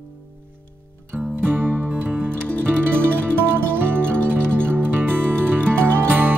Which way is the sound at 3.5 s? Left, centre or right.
Right.